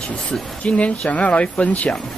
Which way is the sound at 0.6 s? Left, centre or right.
Left.